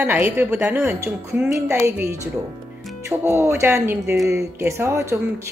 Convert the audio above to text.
아이들보다는 좀 국민 다육이 위주로 초보자님들께서 좀